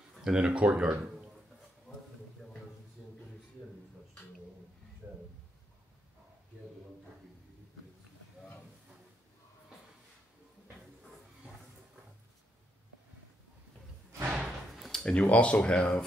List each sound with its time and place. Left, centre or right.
0.2 s speech: centre
14.2 s slam: centre
14.8 s a sound: centre
15.0 s speech: centre